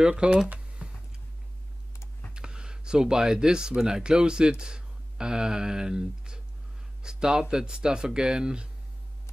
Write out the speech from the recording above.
Circle. So by this, when I close it and start that stuff again,